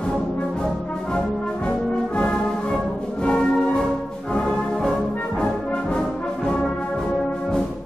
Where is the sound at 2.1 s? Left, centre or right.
Centre.